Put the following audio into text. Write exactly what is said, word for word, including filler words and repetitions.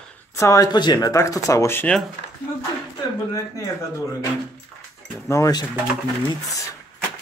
Cała podziemia, tak? To całość, nie? No to, ten budynek nie jest za duży, nie? Jednąłeś jakby nigdy nic.